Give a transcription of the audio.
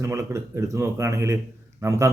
സിനിമകളൊക്കെ എടുത്തു നോക്കുകയാണെങ്കിൽ നമുക്ക്.